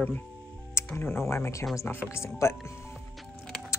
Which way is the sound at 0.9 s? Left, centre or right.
Left.